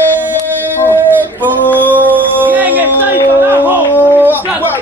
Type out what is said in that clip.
¿Quién está ahí, carajo?